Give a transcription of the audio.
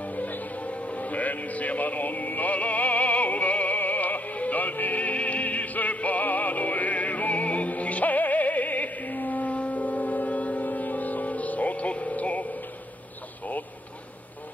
Pensi a Madonna Laura, dal viso e vado e lo. Chi sei? So tutto, so tutto.